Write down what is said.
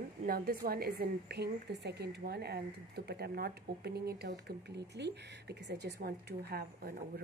Now this one is in pink, the second one, and dupatta, I'm not opening it out completely because I just want to have an overall.